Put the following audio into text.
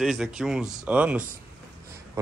Daqui uns anos,